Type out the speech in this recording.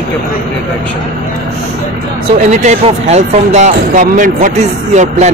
Appropriate action. So any type of help from the government, what is your plan?